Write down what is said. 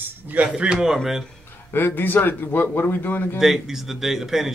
You got three more, man. These are what? What are we doing again? Date. These are the date. The panty.